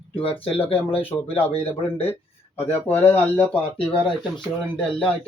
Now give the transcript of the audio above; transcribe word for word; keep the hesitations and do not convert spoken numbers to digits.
To X എല്ലൊക്കെ നമ്മളെ ഷോപ്പിൽ available ഉണ്ട്. അതേപോലെ നല്ല പാർട്ടി വെയർ ഐറ്റംസുകളുണ്ട്. എല്ലാ.